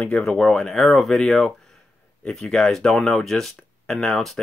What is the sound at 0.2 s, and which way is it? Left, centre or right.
Speech, centre.